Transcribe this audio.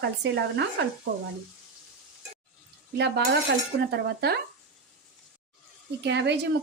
కలిసేలాగా కలుపుకోవాలి. ఇలా బాగా కలుపుకున్న తర్వాత ఈ క్యాబేజీ.